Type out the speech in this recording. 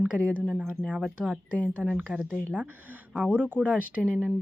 ಕರೆಯೋದು. ನಾನು ಅವ್ರನ್ನ ಯಾವತ್ತೂ ಅತ್ತೆ ಅಂತ ನಾನು ಕರೆದೇ ಇಲ್ಲ. ಅವರು ಕೂಡ ಅಷ್ಟೇ. ನನ್ನ.